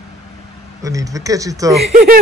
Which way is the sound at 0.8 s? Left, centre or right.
Centre.